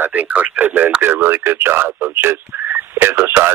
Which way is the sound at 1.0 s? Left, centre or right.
Right.